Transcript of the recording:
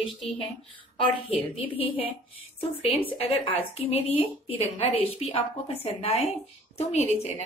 Tasty है और healthy भी है। तो फ्रेंड्स, अगर आज की मेरी ये तिरंगा रेसिपी आपको पसंद आए तो मेरे चैनल।